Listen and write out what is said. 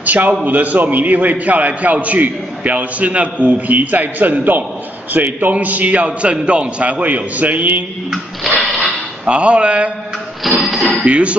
敲鼓的时候，米粒会跳来跳去，表示那鼓皮在震动，所以东西要震动才会有声音。然后呢，比如说。